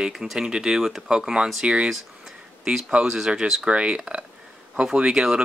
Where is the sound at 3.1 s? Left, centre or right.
Centre.